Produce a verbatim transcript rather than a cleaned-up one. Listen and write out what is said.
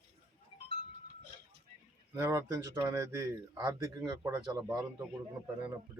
నిర్వర్తించడం అనేది ఆర్థికంగా కూడా చాలా భారంతో కూడుకున్న పని అయినప్పటికీ.